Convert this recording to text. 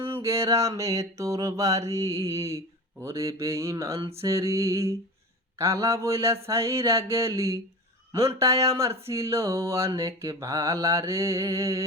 গেরামে তোর বাড়ি, ওরে বেঈমান সেরি, কালা বইলা সাইরা গেলি, মনটাই আমার ছিল অনেক ভালা রে।